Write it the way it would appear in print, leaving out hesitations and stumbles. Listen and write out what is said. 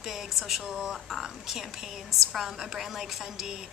Big social campaigns from a brand like Fendi.